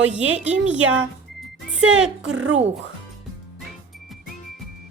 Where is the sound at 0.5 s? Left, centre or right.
Centre.